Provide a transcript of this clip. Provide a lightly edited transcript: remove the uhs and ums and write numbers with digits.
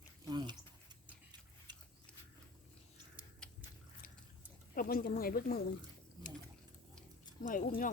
อืม ก็มันจะเมื่อยเบิดมือมัน เมื่อยอุ้มย่อง